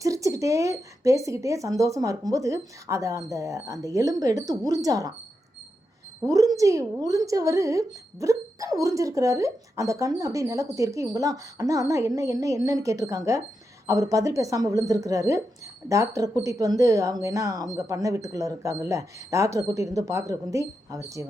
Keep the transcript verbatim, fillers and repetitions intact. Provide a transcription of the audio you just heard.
சிரிச்சுக்கிட்டே பேசிக்கிட்டே சந்தோஷமாக இருக்கும்போது அதை அந்த அந்த எலும்பை எடுத்து உறிஞ்சாராம். உறிஞ்சி உறிஞ்சவர் விருக்குன்னு உறிஞ்சிருக்கிறாரு. அந்த கண் அப்படியே நில குத்திருக்கு. இவங்கெல்லாம் அண்ணா அண்ணா என்ன என்ன என்னன்னு கேட்டிருக்காங்க. அவர் பதில் பேசாமல் விழுந்திருக்கிறாரு. டாக்டரை கூட்டிகிட்டு வந்து அவங்க ஏன்னா அவங்க பண்ணை வீட்டுக்குள்ளே இருக்காங்கல்ல, டாக்டரை கூட்டிகிட்டு வந்து பார்க்குறதுக்கு வந்து அவர் ஜீவன்.